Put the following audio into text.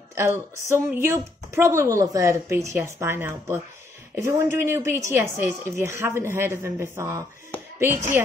Some you probably will have heard of BTS by now, but if you're wondering who BTS is, if you haven't heard of them before, BTS.